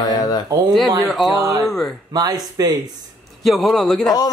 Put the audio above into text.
Oh, yeah, look. Oh my God. Damn, you're all over. MySpace. Yo, hold on, look at that. Oh